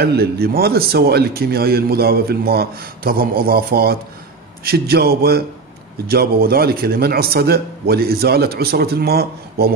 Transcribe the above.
علل لماذا السوائل الكيميائية المذابة في الماء تضم إضافات؟ شو تجاوبه؟ تجاوبه وذلك لمنع الصدأ ولإزالة عسرة الماء.